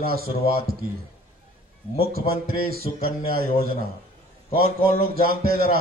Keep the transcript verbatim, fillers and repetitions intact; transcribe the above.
शुरुआत की है, मुख्यमंत्री सुकन्या योजना। कौन कौन लोग जानते हैं जरा?